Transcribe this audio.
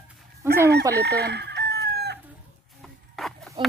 Unsa imong paliton?